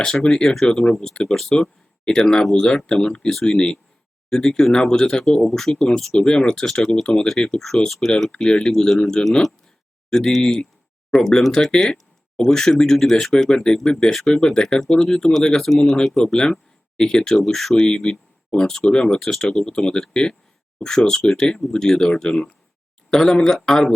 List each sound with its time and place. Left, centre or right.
0.0 s speech: centre
15.8 s speech: centre
17.7 s speech: centre